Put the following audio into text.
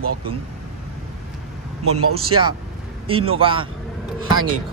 Bó cứng. Một mẫu xe Innova.